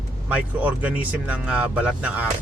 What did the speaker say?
Microorganism ng balat ng aso.